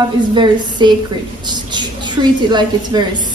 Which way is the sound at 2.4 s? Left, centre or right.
Centre.